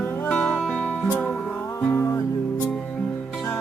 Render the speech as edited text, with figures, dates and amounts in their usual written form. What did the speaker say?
เฝ้ารออยู่